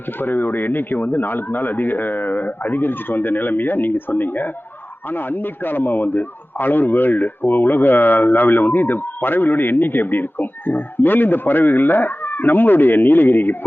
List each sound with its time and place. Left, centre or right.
0.2 s a man's voice: left